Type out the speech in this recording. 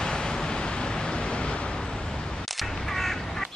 (no speech)